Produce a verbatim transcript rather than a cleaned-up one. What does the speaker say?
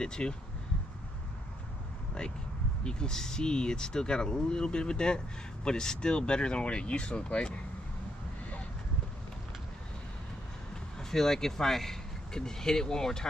It too. Like, you can see it's still got a little bit of a dent, but it's still better than what it used to look like. I feel like if I could hit it one more time.